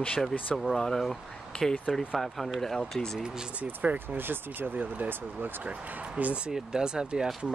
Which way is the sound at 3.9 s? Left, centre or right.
Right.